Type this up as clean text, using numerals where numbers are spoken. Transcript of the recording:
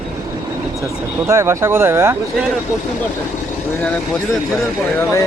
আচ্ছা আচ্ছা, কোথায় বাসা কোথায় ভাইয়া? পশ্চিম পাশে। ওইখানে পশ্চিম পাশে। এইভাবে।